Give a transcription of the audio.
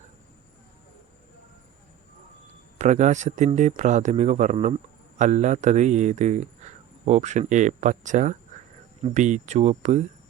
പ്രകാശത്തിന്റെ പ്രാഥമിക വർണ്ണം അല്ലാത്തത് ഏത്? ഓപ്ഷൻ എ പച്ച, ബി ചുവപ്പ്.